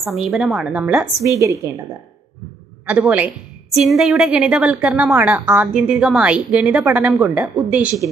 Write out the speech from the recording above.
സമീപനമാണ് നമ്മൾ സ്വീകരിക്കേണ്ടത്. അതുപോലെ ചിന്തയുടെ ഗണിതവൽക്കരണമാണ് ആത്യന്തികമായി ഗണിത പഠനം കൊണ്ട് ഉദ്ദേശിക്കുന്നത്.